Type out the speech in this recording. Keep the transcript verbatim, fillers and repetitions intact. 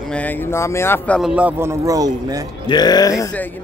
Man, you know what I mean? I fell in love on the road, man. Yeah. They say, you